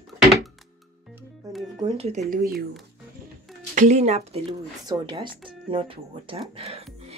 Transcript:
When you've gone to the loo, you clean up the loo with sawdust, not water.